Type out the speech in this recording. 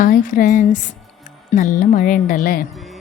Hi friends, നല്ല മഴയുണ്ടല്ലേ?